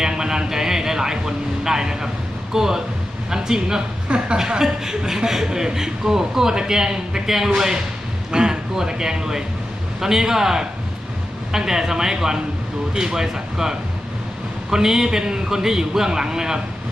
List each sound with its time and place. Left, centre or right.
0.0 s a man's voice: centre